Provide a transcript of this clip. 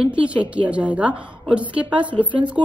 Check किया जाएगा और जिसके पास रेफरेंस कोड।